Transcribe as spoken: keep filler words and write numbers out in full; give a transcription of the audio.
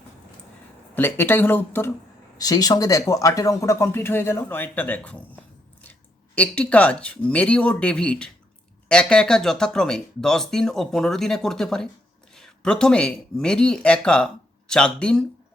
তাহলে এটাই হলো উত্তর। সেই সঙ্গে দেখো, আটের অঙ্কটা কমপ্লিট হয়ে গেল। নয়েরটা দেখো, একটি কাজ মেরি ও ডেভিড একা একা যথাক্রমে দশ দিন ও পনেরো দিনে করতে পারে। প্রথমে মেরি একা চার দিন।